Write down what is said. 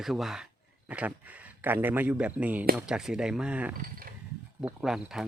คือว่านะครับ การได้มาอยู่แบบนี้ นอกจากสิได้มา บุกล้างทาง